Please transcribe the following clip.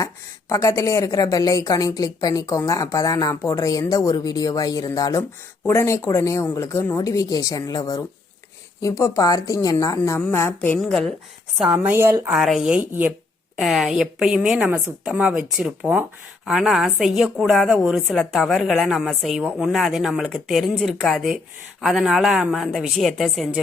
பக்கத்திலே இருக்கிற பெல் ஐக்கானையும் கிளிக் பண்ணிக்கோங்க. அப்போ தான் நான் போடுற எந்த ஒரு வீடியோவாக இருந்தாலும் உடனேக்குடனே உங்களுக்கு நோட்டிஃபிகேஷனில் வரும். இப்போ பார்த்தீங்கன்னா நம்ம பெண்கள் சமையல் அறையை எப்பயுமே நம்ம சுத்தமாக வச்சுருப்போம். ஆனால் செய்யக்கூடாத ஒரு சில தவறுகளை நம்ம செய்வோம். ஒன்று அது நம்மளுக்கு தெரிஞ்சிருக்காது, அதனால் நம்ம அந்த விஷயத்தை செஞ்சு.